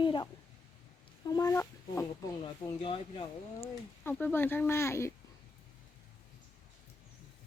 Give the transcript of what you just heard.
มีดอก ลงมาแล้ว โป่งกับโป่งหน่อยโป่งย้อยพี่น้องเอ้ย เอาไปเบิ่งทางหน้าอีก